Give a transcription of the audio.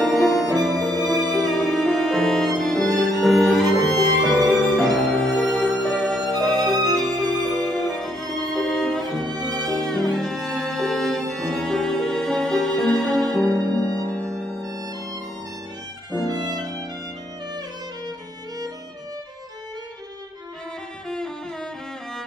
(no speech)